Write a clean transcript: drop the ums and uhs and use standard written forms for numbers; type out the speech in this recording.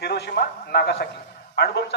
Hiroshima, Nagasaki. अणुबॉम्बचा.